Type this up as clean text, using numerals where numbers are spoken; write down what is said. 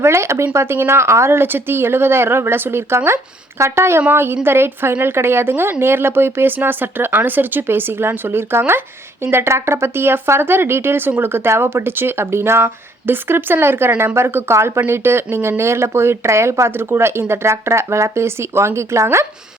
விலை அப்படின்னு பார்த்தீங்கன்னா 6,70,000 ரூபா விலை சொல்லியிருக்காங்க. கட்டாயமாக இந்த ரேட் ஃபைனல் கிடையாதுங்க. நேரில் போய் பேசினா சற்று அனுசரித்து பேசிக்கலாம்னு சொல்லியிருக்காங்க. இந்த டிராக்டரை பற்றிய ஃபர்தர் டீட்டெயில்ஸ் உங்களுக்கு தேவைப்பட்டுச்சு அப்படின்னா டிஸ்கிரிப்ஷனில் இருக்கிற நம்பருக்கு கால் பண்ணிவிட்டு நீங்கள் நேரில் போய் ட்ரையல் பார்த்துட்டு கூட இந்த டிராக்டரை விலை பேசி வாங்கிக்கலாங்க.